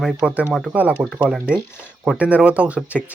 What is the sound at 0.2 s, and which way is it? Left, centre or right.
Speech, centre.